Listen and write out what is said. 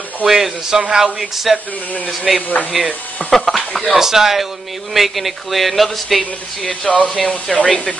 Queers, and somehow we accept them in this neighborhood here. It's alright with me. We making it clear. Another statement to see Charles Hamilton raped the